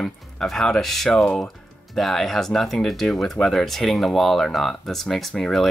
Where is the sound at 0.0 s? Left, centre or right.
Centre.